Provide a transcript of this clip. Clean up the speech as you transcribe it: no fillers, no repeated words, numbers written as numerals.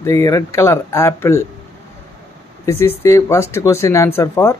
The red color apple. This is the first question answer for.